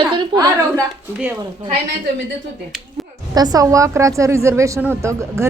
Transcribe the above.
काय नाही, तुम्ही देत होते. तर 11:15चं रिझर्वेशन होतं. घरी.